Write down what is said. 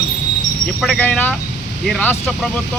ఇప్పటికైనా ఈ రాష్ట్ర ప్రభుత్వం.